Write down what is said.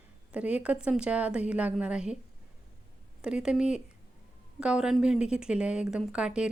तर एकच चमचा दही लागणार आहे. तर इथं मी गावरान भेंडी घेतलेली आहे, एकदम काटेरी.